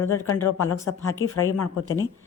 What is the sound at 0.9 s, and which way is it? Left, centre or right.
Speech, left.